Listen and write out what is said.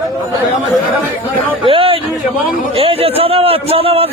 এই যে চাঁদাবাজ, চাঁদাবাজ।